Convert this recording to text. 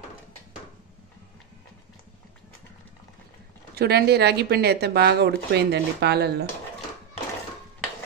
చూడండి, రాగి పిండి అయితే బాగా ఉడికిపోయిందండి పాలల్లో.